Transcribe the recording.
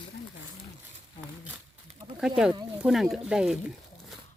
เขาเจ้าผู้นั้นก็ได้